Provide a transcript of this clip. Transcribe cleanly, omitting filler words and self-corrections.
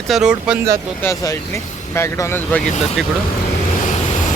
Road पण जातो त्या साईडने. मॅकडॉनल्ड्स बघितलं तिकडून.